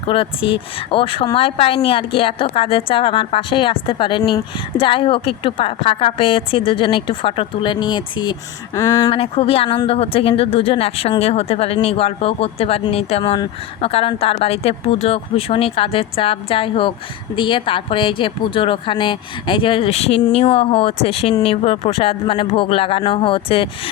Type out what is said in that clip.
করেছি। ও সময় পায়নি আর কি, এত কাজের চাপ, আমার পাশেই আসতে পারেনি। যাই হোক, একটু ফাঁকা পেয়েছি, দুজনে একটু ফটো তুলে নিয়েছি। মানে খুবই আনন্দ হচ্ছে, কিন্তু দুজন একসঙ্গে হতে পারেনি, গল্পও করতে পারিনি তেমন, কারণ তার বাড়িতে পুজো, ভীষণই কাজের চাপ। যাই হোক, দিয়ে তারপরে এই যে পুজোর ওখানে এই যে সিন্নিও হচ্ছে, সিন্নি প্রসাদ মানে ভোগ লাগানো হচ্ছে।